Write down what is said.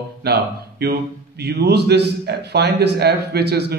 Now you use this, find this F which is